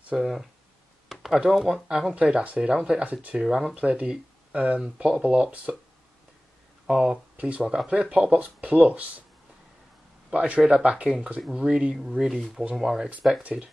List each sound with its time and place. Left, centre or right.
0.1 s speech: centre
1.0 s a sound: centre
1.4 s speech: centre
2.1 s speech: centre
3.3 s speech: centre
3.7 s speech: right
6.9 s speech: centre
7.3 s speech: right
7.6 s speech: centre
7.9 s speech: centre
10.3 s speech: right; by 13.1 s centre
13.4 s speech: right